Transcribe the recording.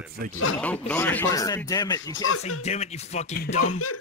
Don't swear. You said damn it. You can't say damn it, you fucking dumb.